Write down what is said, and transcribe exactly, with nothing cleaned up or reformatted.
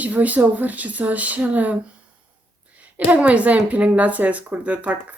Voiceover czy coś, ale i tak moim zdaniem pielęgnacja jest, kurde, tak.